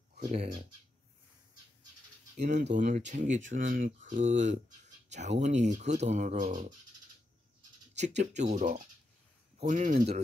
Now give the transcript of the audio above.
그래, 이런 돈을 챙겨주는 그 자원이 그 돈으로 직접적으로 본인들을.